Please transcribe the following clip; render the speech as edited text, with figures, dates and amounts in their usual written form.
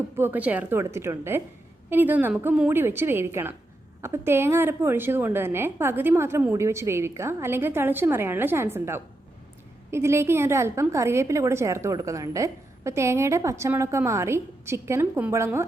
ഉപ്പുമൊക്കെ ചേർത്ത് കൊടുത്തിട്ടുണ്ട്. ഇനി ഇത് നമുക്ക് മൂടി വെച്ച് വേവിക്കണം. അപ്പോൾ തേങ്ങ അരപ്പ് ഒഴിച്ചത് കൊണ്ട് തന്നെ പകുതി മാത്രം മൂടി വെച്ച് വേവിക്കുക, അല്ലെങ്കിൽ തിളച്ച് മറിയാനുള്ള ചാൻസ് ഉണ്ടാവും. ഇതിലേക്ക് ഞാനൊരു അല്പം കറിവേപ്പില കൂടെ ചേർത്ത് കൊടുക്കുന്നുണ്ട്. അപ്പോൾ തേങ്ങയുടെ പച്ചമണമൊക്കെ മാറി ചിക്കനും കുമ്പളങ്ങും.